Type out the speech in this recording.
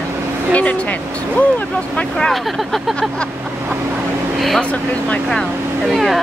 In a tent. Oh, I've lost my crown. Mustn't lose my crown. There we go.